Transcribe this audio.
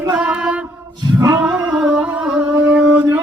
전혀.